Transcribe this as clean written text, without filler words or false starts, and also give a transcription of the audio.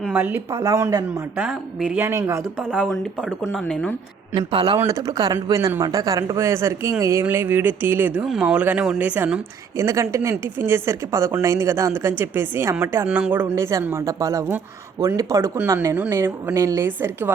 మళ్ళీ పలావ్ వండి అనమాట, బిర్యానీ ఏం కాదు, పలావ్ వండి పడుకున్నాను నేను. పలావ్ వండేటప్పుడు కరెంట్ పోయిందనమాట. కరెంట్ పోయేసరికి ఇంక ఏం లేదు, వీడియో తీయలేదు, మామూలుగానే వండేసాను. ఎందుకంటే నేను టిఫిన్ చేసేసరికి 11 అయింది కదా, అందుకని చెప్పేసి అమ్మటే అన్నం కూడా వండేసాను అనమాట. పలావు వండి పడుకున్నాను నేను. నేను లేచేసరికి.